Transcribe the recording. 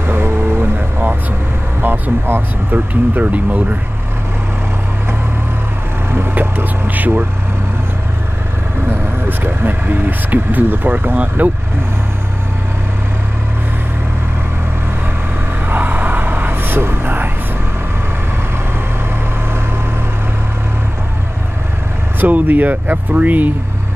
Oh, and that awesome, awesome, awesome 1330 motor. I'm gonna cut this one short. This guy might be scooting through the parking lot. Nope. So nice. So the F3